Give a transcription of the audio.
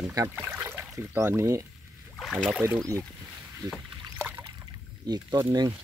ครับ ซึ่งตอนนี้ เราไปดูอีกต้นหนึ่ง